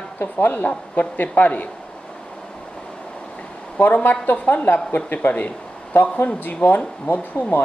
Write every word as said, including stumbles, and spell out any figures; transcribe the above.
ফল লাভ করতে পারে, পরমার্থ ফল লাভ করতে পারে। তখন জীবন মধুময়।